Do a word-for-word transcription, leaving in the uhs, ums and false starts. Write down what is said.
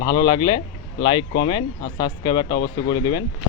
ভালো লাগলে like, comment আর সাবস্ক্রাইবারটা অবশ্যই করে দেবেন।